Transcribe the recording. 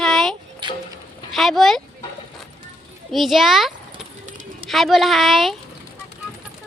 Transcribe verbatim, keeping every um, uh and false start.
हाय हाय बोल विजा, हाय बोल, हाय.